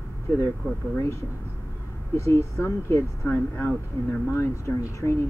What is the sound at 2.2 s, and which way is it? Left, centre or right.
Speech, left.